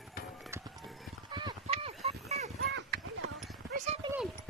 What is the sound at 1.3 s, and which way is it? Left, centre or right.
Clip-clop, right.